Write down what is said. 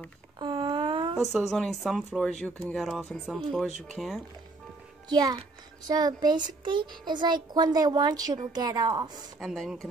Oh, so there's only some floors you can get off and some floors you can't? Yeah. So basically, it's like when they want you to get off. And then you can